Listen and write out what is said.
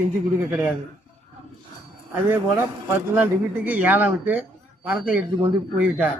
செஞ்சு கொடுக்க கிடையாது. அதே போல் 10 நாள் வீட்டுக்கு ஏலம் விட்டு பணத்தை எடுத்துக்கொண்டு போய்விட்டார்.